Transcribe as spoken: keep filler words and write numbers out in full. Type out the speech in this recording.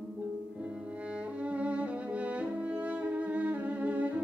(no speech)